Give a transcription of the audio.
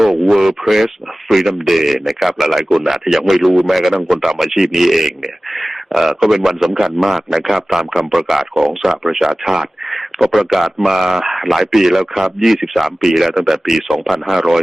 ก World Press Freedom Day นะครับ หลายๆคนอาจจะยังไม่รู้แม้กระทั่งคนทำอาชีพนี้เองเนี่ย ก็เป็นวันสำคัญมากนะครับ ตามคำประกาศของสหประชาชาติ ก็ประกาศมาหลายปีแล้วครับ 23 ปีแล้วตั้งแต่ปี